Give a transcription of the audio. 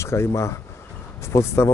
I ma w podstawowym.